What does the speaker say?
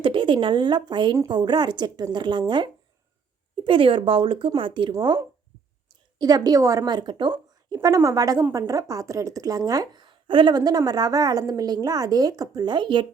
எடுத்துகிட்டு இதை நல்லா ஃபைன் பவுடரை அரைச்சிட்டு வந்துடலாங்க. இப்போ இதை ஒரு பவுலுக்கு மாற்றிடுவோம். இது அப்படியே ஓரமாக இருக்கட்டும். இப்போ நம்ம வடகம் பண்ணுற பாத்திரம் எடுத்துக்கலாங்க. அதில் வந்து நம்ம ரவை அளந்தோம் இல்லைங்களா, அதே கப்பில் 8